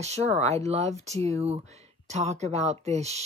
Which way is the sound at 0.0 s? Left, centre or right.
Right.